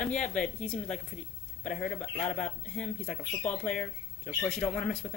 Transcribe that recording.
Him yet, but he seems like a pretty. But I heard a lot about him. He's like a football player, so of course you don't want to mess with him.